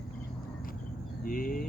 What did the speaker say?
เย้